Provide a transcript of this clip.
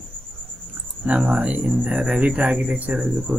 நம்ம இந்த Revit architecture இதுக்கு.